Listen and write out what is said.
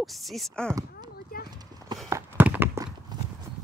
6-1.